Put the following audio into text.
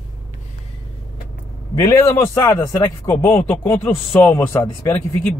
Beleza, moçada? Será que ficou bom? Tô contra o sol, moçada. Espero que fique